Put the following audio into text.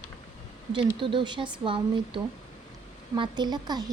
जंतुदोषास wow मिळतो. मातेला काही.